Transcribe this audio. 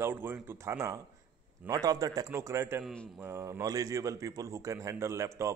Going to Thana, not of the technocrat and knowledgeable people who can handle laptop.